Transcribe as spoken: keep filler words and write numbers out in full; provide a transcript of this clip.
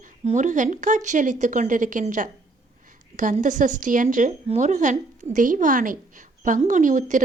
முருகன் காட்சியளித்துக் கொண்டிருக்கின்றார். கந்த சஷ்டி அன்று முருகன் தெய்வானை, பங்குனி உத்திர.